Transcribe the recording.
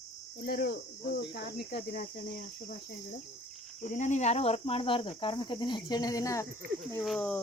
ಎಲ್ಲರಿಗೂ ಕಾರ್ಮಿಕ ದಿನಾಚರಣೆಯ ಶುಭಾಶಯಗಳು. ಈ ದಿನ ನೀವು ಯಾರೂ ವರ್ಕ್ ಮಾಡಬಾರ್ದು. ಕಾರ್ಮಿಕ ದಿನಾಚರಣೆ ದಿನ ನೀವು.